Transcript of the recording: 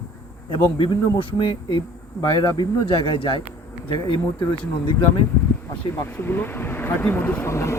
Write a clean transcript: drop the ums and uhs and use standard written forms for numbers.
এবং বিভিন্ন মৌসুমে এই ভাইয়েরা বিভিন্ন জায়গায় যায়। এই মুহূর্তে রয়েছে নন্দীগ্রামে, আর সেই বাক্সগুলো খাঁটি মধুর সন্ধান।